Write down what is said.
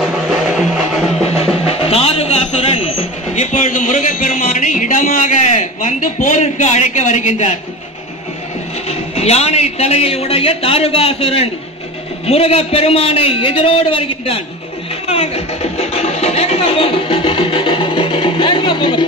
தாருகாசுரன் இப்பொழுது முருகப்பெருமானை இடமாக வந்து போருக்கு அழைக்க வருகின்றார். யானை தலையை உடைய தாருகாசுரன் முருகப்பெருமானை எதிரோடு வருகின்றான். வேகமா போங்க, வேகமா போங்க.